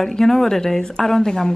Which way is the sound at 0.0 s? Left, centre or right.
Centre.